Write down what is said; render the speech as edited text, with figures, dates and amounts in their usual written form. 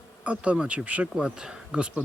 Oto macie przykład gospodarki.